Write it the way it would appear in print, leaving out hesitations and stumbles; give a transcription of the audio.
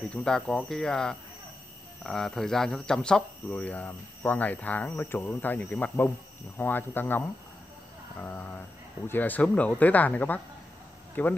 Thì chúng ta có cái thời gian chúng ta chăm sóc rồi qua ngày tháng nó trổ chúng ta những cái mặt bông hoa chúng ta ngắm, cũng chỉ là sớm nở tối tàn này các bác. Cái vấn